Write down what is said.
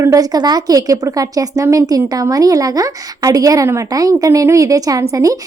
రోజు కదా కేక్ ఎప్పుడు కట్ చేస్తున్నాం, మేము తింటామని ఇలాగా అడిగారనమాట. ఇంకా నేను ఇదే ఛాన్స్ అని.